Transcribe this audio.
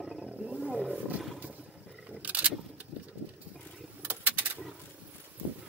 No.